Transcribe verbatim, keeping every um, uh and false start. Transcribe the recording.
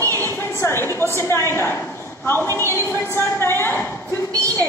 Elephants are, ये भी question में आएगा। How many elephants are there? Fifteen.